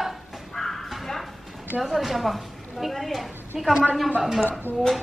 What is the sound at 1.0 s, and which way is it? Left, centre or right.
Music, centre.